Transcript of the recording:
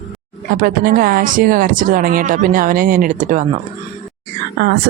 അപ്പോഴത്തേനും കാശിയൊക്കെ കരച്ചിട്ട് തുടങ്ങി കേട്ടോ. പിന്നെ അവനെ ഞാൻ എടുത്തിട്ട് വന്നു. ആസ്.